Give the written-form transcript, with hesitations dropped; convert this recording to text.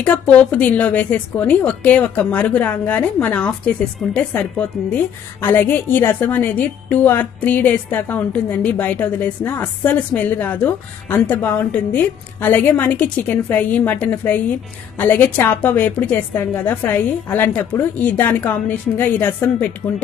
ఇక పోపు దీనిలో వేసేసుకొని ఒకే ఒక్క మరుగు రాగానే మనం ఆఫ్ చేసేసుకుంటే సరిపోతుంది. అలాగే ఈ రసం అనేది 2 or 3 days దాకా ఉంటుందండి. బయట వదిలేసిన అస్సలు స్మెల్ రాదు, అంత బాగుంటుంది. అలాగే మనకి chicken fry, mutton fry, అలాగే చేప వేపుడు చేస్తాం కదా ఫ్రై, అలాంటప్పుడు ఈ దాని కాంబినేషన్గా ఈ రసం పెట్టుకుంటే.